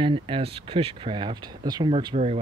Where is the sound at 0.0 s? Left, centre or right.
Centre.